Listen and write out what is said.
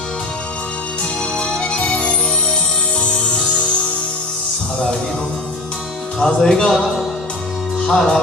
さらぎの風が。